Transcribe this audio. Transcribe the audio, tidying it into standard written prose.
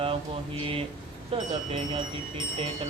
hohi saha sabbehi ñātibhi. Te ca